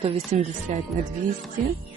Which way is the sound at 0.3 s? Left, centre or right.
Right.